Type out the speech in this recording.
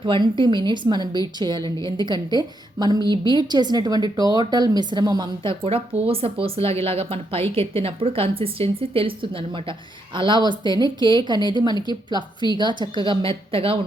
20 minutes మనం beat చేయాలండి. ఎందుకంటే మనం ఈ బీట్ చేసినటువంటి టోటల్ మిశ్రమం అంతా కూడా పూస పూసలాగా ఇలాగ మన పైకి ఎత్తినప్పుడు కన్సిస్టెన్సీ తెలుస్తుంది అనమాట. అలా వస్తేనే కేక్ అనేది మనకి ఫ్లఫీగా చక్కగా మెత్తగా.